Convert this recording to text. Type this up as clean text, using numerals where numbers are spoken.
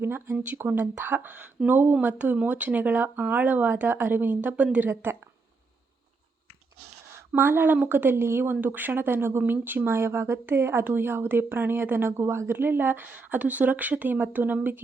ಹಂಚಿಕೊಂಡಂತಹ ನೋವು ಮತ್ತು ವಿಮೋಚನೆಗಳ ಆಳವಾದ ಅರಿವಿನಿಂದ ಬಂದಿರುತ್ತೆ. ಮಾಲಾಳ ಮುಖದಲ್ಲಿ ಒಂದು ಕ್ಷಣದ ನಗು ಮಿಂಚಿ ಮಾಯವಾಗುತ್ತೆ. ಅದು ಯಾವುದೇ ಪ್ರಣಯದ ನಗುವಾಗಿರಲಿಲ್ಲ, ಅದು ಸುರಕ್ಷತೆ ಮತ್ತು ನಂಬಿಕೆ.